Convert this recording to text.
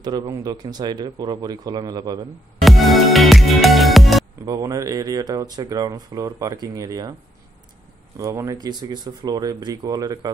উত্তর এবং দক্ষিণ সাইডে পুরোপুরি খোলামেলা পাবেন। ভবনের এরিয়াটা হচ্ছে ground floor parking area. ভবনের কিছু কিছু ফ্লোরে ব্রিক ওয়ালের কাজ।